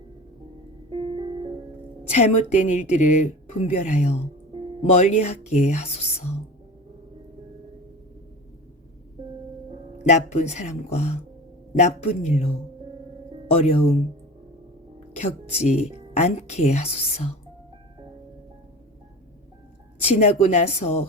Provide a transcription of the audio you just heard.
잘못된 일들을 분별하여 멀리하게 하소서. 나쁜 사람과 나쁜 일로 어려움 겪지 않게 하소서. 지나고 나서.